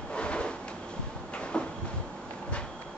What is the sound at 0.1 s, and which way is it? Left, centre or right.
Drawer open or close, centre.